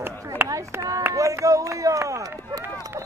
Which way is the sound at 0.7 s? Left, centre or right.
Right.